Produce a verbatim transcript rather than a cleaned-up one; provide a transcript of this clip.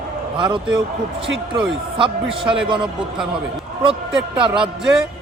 ভারতেও খুব শীঘ্রই ছাব্বিশ সালে গণঅভ্যুত্থান হবে। প্রত্যেকটা রাজ্যে।